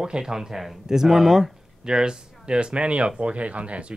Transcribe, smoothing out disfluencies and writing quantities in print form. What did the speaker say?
4K content. There's more and more? There's many of 4K contents. You